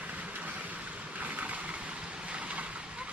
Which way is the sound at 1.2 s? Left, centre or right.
Right.